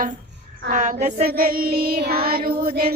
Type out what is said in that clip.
ಆಗಸದಲ್ಲಿ ಹಾರುವುದೆಂತ.